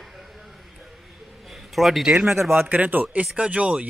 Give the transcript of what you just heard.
थोड़ा डिटेल में अगर बात करें तो इसका जो